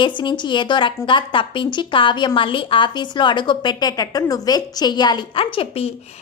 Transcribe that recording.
Case నుంచి ఏదో రకంగా తప్పించి కావ్య మళ్ళీ ఆఫీస్లో అడుగు పెట్టేటట్టు నువ్వే చెయ్యాలి అని చెప్పి.